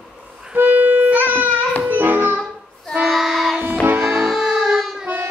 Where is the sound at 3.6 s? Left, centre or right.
Right.